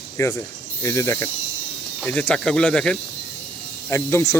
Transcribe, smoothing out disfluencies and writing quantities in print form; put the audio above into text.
ঠিক আছে। এই যে দেখেন, এই যে চাক্কাগুলো দেখেন, একদম।